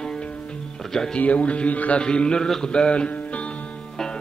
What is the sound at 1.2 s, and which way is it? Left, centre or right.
Speech, left.